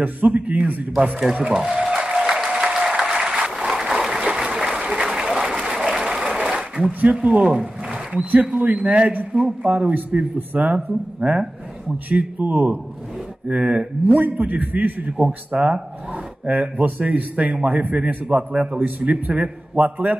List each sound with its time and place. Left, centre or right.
0.0 s a man's voice: right
1.5 s speech: centre
2.1 s applause: centre
6.9 s a man's voice: right
9.7 s a man's voice: right
15.5 s speech: centre
16.1 s a sound: right
16.8 s a man's voice: right
18.9 s a man's voice: right